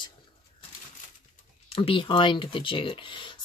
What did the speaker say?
behind the jute.